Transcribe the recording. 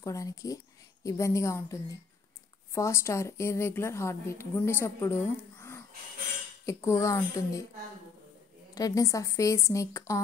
కోవడానికి ఇబ్బందిగా ఉంటుంది. Fast or irregular heart beat, గుండె చప్పుడు ఎక్కువగా ఉంటుంది. Redness of face, neck.